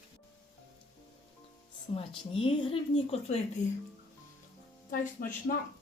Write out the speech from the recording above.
Смачні грибні котлети. Та й смачна.